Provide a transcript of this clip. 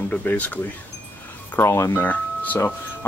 To basically crawl in there. So.